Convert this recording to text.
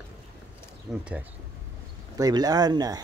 ممتاز. طيب الآن.